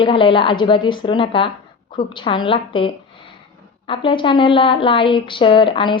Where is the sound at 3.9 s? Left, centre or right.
Left.